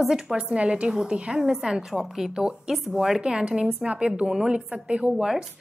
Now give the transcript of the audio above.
Opposite personality होती है misanthrope की। तो इस वर्ड के एंटोनिम्स में आप ये दोनों लिख सकते हो वर्ड्स।